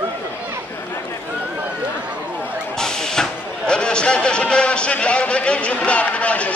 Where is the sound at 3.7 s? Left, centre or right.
Centre.